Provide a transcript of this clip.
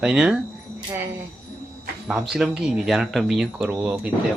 তাই না? হ্যাঁ। ভাবছিলাম কি যে আর একটা বিয়ে করবো, কিন্তু।